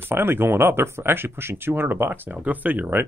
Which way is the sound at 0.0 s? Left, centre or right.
Right.